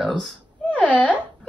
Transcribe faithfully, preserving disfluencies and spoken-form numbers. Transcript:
Does. Yeah.